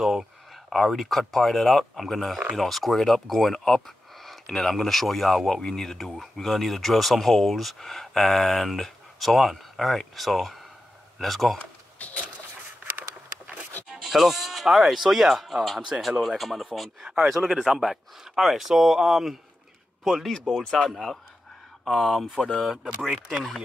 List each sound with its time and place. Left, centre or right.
0.0 s speech: centre
11.5 s a sound: left
13.8 s speech: centre
17.0 s speech: centre
20.2 s speech: centre